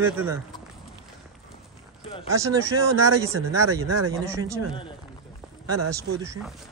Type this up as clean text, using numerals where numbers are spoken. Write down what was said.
Betidan. Ashuni shu narigisini, narigini shunchi mana. Ana shu qo'ydi shu.